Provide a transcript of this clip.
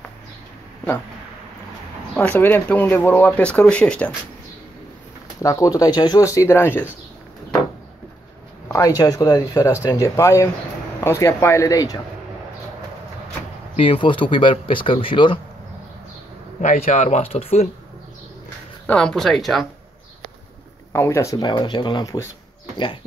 Da. Hai să vedem pe unde vor lua pescărușii ăștia. Dacă o tot aici jos, îi deranjez. Aici aș de strânge paie. Am zis că ia paiele de aici. Din fostul cuib al pescărușilor. Aici a rămas tot fân. Da, l-am pus aici. Am uitat să-l mai iau așa că l-am pus. Ia.